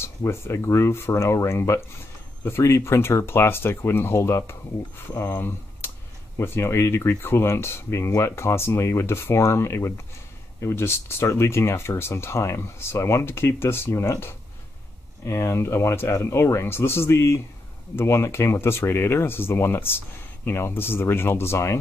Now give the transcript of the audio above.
with a groove for an O-ring, but the 3D printer plastic wouldn't hold up with, you know, 80-degree coolant being wet constantly. It would deform, it would just start leaking after some time. So I wanted to keep this unit, and I wanted to add an O-ring. So this is the one that came with this radiator. This is the one that's, you know, this is the original design.